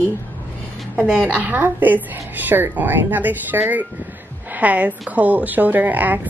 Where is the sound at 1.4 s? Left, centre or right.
Right.